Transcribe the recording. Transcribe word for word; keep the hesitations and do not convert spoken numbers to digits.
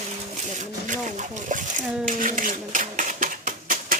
แบบมันโล่งโพด เออ มันก็